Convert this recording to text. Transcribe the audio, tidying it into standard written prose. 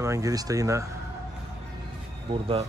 Hemen girişte yine burada.